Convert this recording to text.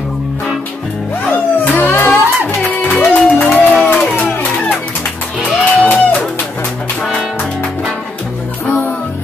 'Cause I've been waiting for.